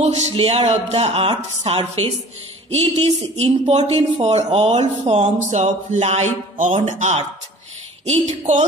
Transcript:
Layer of the earth surface. It is important for all forms of life on earth. It